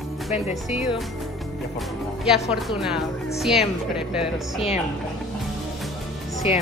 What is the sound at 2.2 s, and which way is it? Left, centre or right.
Speech, centre.